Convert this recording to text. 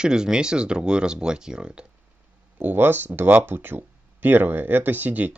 Через месяц-другой разблокирует. У вас два путю. Первое – это сидеть.